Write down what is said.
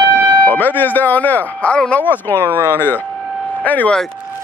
Or maybe it's down there. I don't know what's going on around here. Anyway,